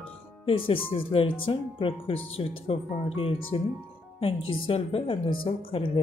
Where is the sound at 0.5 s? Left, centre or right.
Left.